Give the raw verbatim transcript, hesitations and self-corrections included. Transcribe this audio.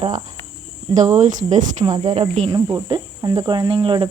The world's best mother அப்படின்னு போட்டு அந்த குழந்தைங்களோட.